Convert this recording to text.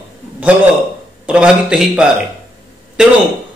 ଭଲ ପ୍ରଭାବିତ ହେଇପାରେ। ତେଣୁ।